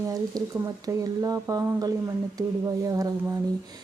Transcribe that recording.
அறிந்திருக்கும் மற்ற எல்லா பாவங்களையும் மன்னித்து விடுவாயாக ரஹ்மானே.